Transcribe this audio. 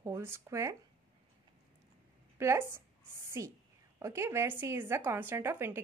Whole square plus c, okay, where c is the constant of integration.